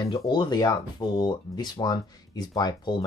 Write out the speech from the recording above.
And all of the art for this one is by Paul.